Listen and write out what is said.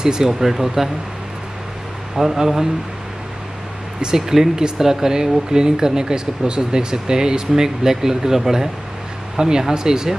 से ऑपरेट होता है। और अब हम इसे क्लीन किस तरह करें, वो क्लीनिंग करने का इसका प्रोसेस देख सकते हैं। इसमें एक ब्लैक कलर की रबड़ है, हम यहाँ से इसे